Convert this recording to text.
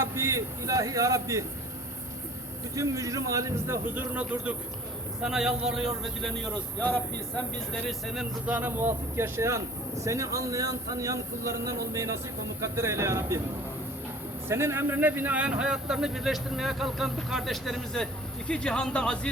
Rabbi, ilahi ya Rabbi. Bütün mücrim halimizde huzuruna durduk. Sana yalvarıyor ve dileniyoruz. Ya Rabbi, sen bizleri senin rızana muvafık yaşayan, seni anlayan, tanıyan kullarından olmayı nasip ve mukadder eyle ya Rabbi. Senin emrine binaen hayatlarını birleştirmeye kalkan bu kardeşlerimizi iki cihanda aziz.